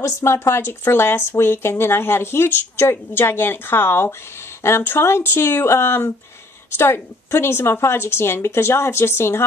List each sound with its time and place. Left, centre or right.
0.0 s a woman's voice: left